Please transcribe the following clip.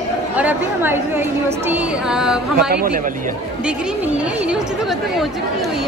और अभी हमारी जो है यूनिवर्सिटी हमारी होने वाली है, डिग्री मिलनी है, यूनिवर्सिटी तो खत्म हो चुकी हुई है।